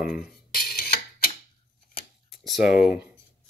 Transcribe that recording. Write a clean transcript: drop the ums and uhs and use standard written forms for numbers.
So